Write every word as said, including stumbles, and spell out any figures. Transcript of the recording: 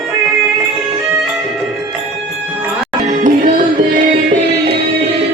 இருந்தேனே.